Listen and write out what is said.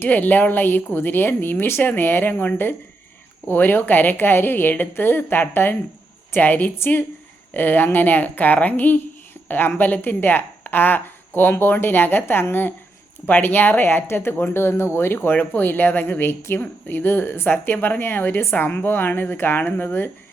എല്ലാം ഉള്ള ഈ കുതിരയെ നിമിഷ നേരം കൊണ്ട് ഓരോ കരക്കാർ എടുത്ത് തട്ടം ചരിച്ച് അങ്ങനെ കറങ്ങി അമ്പലത്തിന്റെ ആ കോമ്പൗണ്ടിനകത്ത് അങ്ങ് പടിഞ്ഞാറേ അറ്റത്ത് കൊണ്ടുവന്ന് ഒരു കുഴപ്പമില്ലാതെ അങ്ങ് വെക്കും. ഇത് സത്യം പറഞ്ഞാൽ ഒരു സംഭവമാണ് ഇത് കാണുന്നത്.